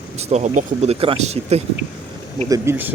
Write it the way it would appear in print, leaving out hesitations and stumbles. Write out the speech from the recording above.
З того боку буде краще йти, буде більше.